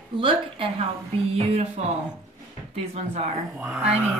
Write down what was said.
Look at how beautiful these ones are. Wow. I mean,